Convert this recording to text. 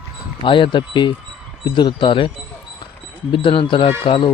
ಆಯತಪ್ಪಿ ಬಿದ್ದಿರುತ್ತಾರೆ. ಬಿದ್ದ ನಂತರ ಕಾಲು.